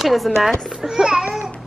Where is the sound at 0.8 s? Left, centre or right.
Right.